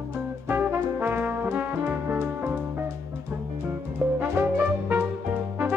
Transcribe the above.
(no speech)